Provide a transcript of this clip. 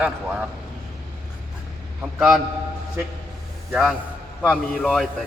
ด้านขวาครับ ทำการเช็คยางว่ามีรอยแตก